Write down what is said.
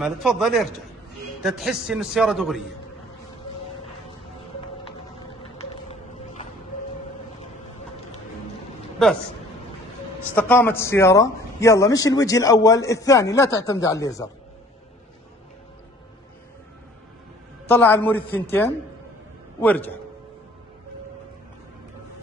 تفضل ارجع، تتحس انه السيارة دغرية. بس استقامت السيارة. يلا مش الوجه الأول، الثاني، لا تعتمد على الليزر. طلع الموري الثنتين وارجع.